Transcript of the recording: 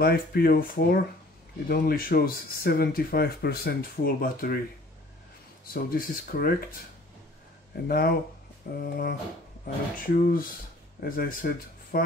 LiFePO4, it only shows 75% full battery. So this is correct. And now I choose, as I said,